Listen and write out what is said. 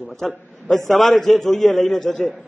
ચાલ ભાઈ, સવારે જે જોઈએ લઈને જજે.